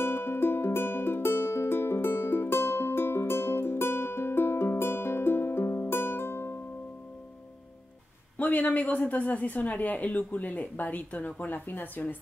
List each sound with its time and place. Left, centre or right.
0.0 s music: left
8.4 s speech: left